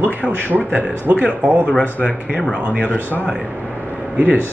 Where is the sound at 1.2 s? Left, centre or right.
Right.